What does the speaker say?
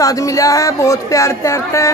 मिला है, बहुत प्यार प्यार है।